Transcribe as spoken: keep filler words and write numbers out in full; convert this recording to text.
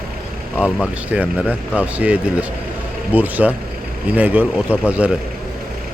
Almak isteyenlere tavsiye edilir. Bursa İnegöl Otopazarı.